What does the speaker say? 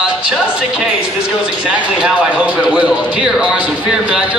Just in case this goes exactly how I hope it will, here are some Fear Factor.